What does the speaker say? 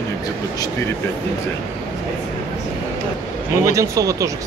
Где-то 4-5 недель. Мы в Одинцово тоже,